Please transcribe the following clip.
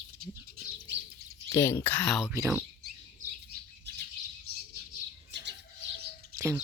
แจ้งข่าวพี่น้อง แจ้ง